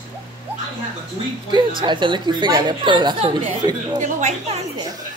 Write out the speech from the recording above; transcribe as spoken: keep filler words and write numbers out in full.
I have a three point nine Try to lick your finger and then pull that on your finger. There were white pants there.